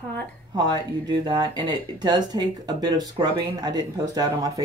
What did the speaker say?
Hot. Hot, you do that. And it does take a bit of scrubbing. I didn't post that on my